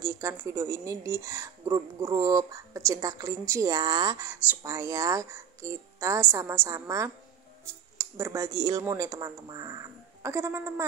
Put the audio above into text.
Bagikan video ini di grup-grup pecinta kelinci ya, supaya kita sama-sama berbagi ilmu nih teman-teman. Oke teman-teman.